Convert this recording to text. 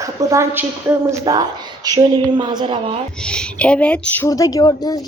Kapıdan çıktığımızda şöyle bir manzara var. Evet, şurada gördüğünüz